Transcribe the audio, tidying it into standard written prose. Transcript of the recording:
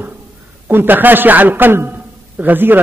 كنت خاشع القلب غزير.